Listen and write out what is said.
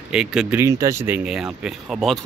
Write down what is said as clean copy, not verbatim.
एक green touch देंगे यहाँ पे और बहुत।